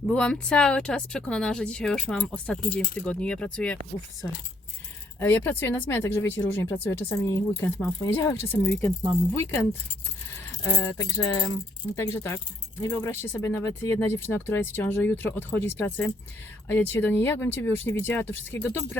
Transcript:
Byłam cały czas przekonana, że dzisiaj już mam ostatni dzień w tygodniu. Ja pracuję, uff, sorry. Ja pracuję na zmianę, także wiecie, różnie pracuję. Czasami weekend mam w poniedziałek, czasami weekend mam w weekend. Także tak. I wyobraźcie sobie, nawet jedna dziewczyna, która jest w ciąży, jutro odchodzi z pracy, a ja dzisiaj do niej, jakbym Ciebie już nie widziała, to wszystkiego dobrego.